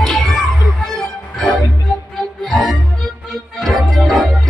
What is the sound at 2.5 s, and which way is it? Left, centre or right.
Music, centre.